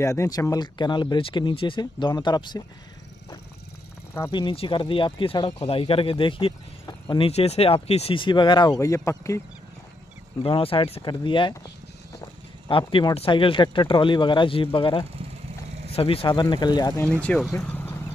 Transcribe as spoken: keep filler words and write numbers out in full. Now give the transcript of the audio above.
जाते हैं Chambal canal bridge के नीचे से दोनों तरफ से। काफ़ी नीचे कर दी आपकी सड़क, खुदाई करके देखिए। और नीचे से आपकी सीसी वगैरह हो गई है पक्की, दोनों साइड से कर दिया है। आपकी motorcycle, tractor, trolley वगैरह, जीप वगैरह सभी साधन निकल जाते हैं नीचे होके।